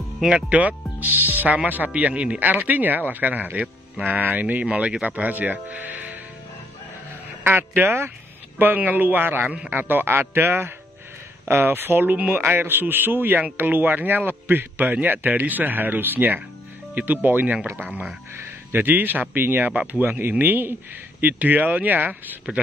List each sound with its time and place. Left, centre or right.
0.2 s speech: centre
7.4 s a man's voice: right
18.3 s a man's voice: right